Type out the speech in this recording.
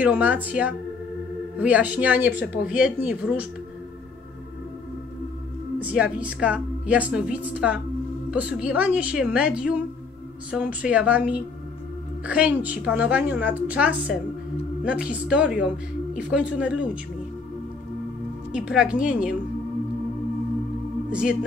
Chiromacja, wyjaśnianie przepowiedni, wróżb, zjawiska jasnowidztwa, posługiwanie się medium są przejawami chęci panowania nad czasem, nad historią i w końcu nad ludźmi i pragnieniem